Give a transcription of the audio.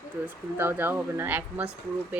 তো স্কুল তাও যাওয়া হবে না, এক মাস পুরো।